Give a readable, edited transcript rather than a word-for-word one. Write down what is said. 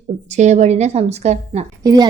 చేయబడిన సంస్కరణ. ఇది.